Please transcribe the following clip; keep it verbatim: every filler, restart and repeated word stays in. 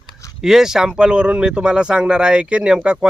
हे शॅम्पलवरून मी तुम्हाला सांगणार आहे की नेमका.